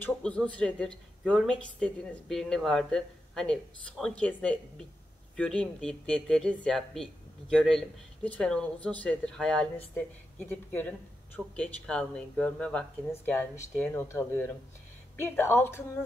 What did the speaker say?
Çok uzun süredir görmek istediğiniz birini vardı. Hani son kez ne bir göreyim diye deriz ya, bir görelim. Lütfen onu uzun süredir hayalinizde gidip görün. Çok geç kalmayın. Görme vaktiniz gelmiş diye not alıyorum. Bir de altınınız.